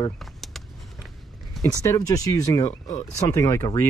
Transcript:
Instead of just using something like a